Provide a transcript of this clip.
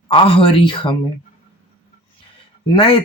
А горіхами. В неї.